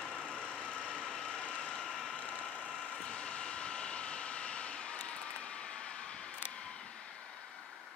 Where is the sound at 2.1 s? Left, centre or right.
Left.